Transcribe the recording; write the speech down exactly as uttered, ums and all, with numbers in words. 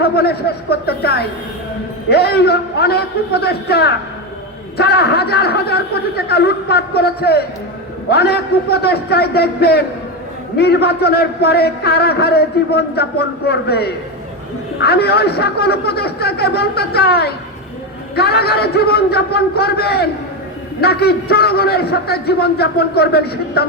বলে শেষ করতে চাই। এই অনেক উপদেষ্টা যারা হাজার হাজার কোটি টাকা লুটপাট করেছে, অনেক উপদেষ্টাই দেখবেন নির্বাচনের পরে কারাগারে জীবন যাপন করবে। আমি ওই সকল উপদেষ্টাকে বলতে চাই, কারাগারে জীবন যাপন করবেন নাকি জনগণের সাথে জীবন যাপন করবেন, সিদ্ধান্ত।